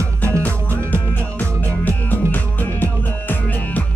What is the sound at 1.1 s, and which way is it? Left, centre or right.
Music, left.